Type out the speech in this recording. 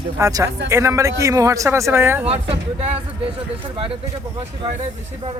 আচ্ছা, এই নাম্বারে কি ইমো হোয়াটসঅ্যাপ আছে ভাইয়া? হোয়াটসঅ্যাপ দুটাই আছে, দেশ ও দেশের বাইরে থেকে প্রবাসী বাইরে বেশিরভাগ।